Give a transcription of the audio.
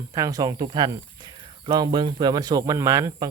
ทางช่องทุกท่าน ลองเบิ่งเผื่อมันโชคมันหมาน